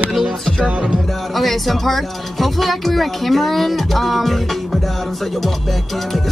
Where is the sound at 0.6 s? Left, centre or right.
Right.